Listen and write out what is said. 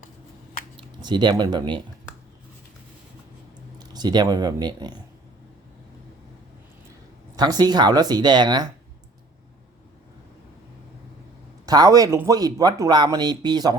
สีแดงเป็นแบบนี้ สีแดงเป็นแบบนี้นี่ ทั้งสีขาวและสีแดงนะ ท้าวเวสหลวงพ่ออิฐวัดจุฬามณีปี